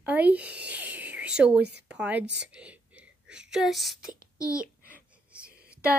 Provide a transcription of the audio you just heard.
Isopods just eat the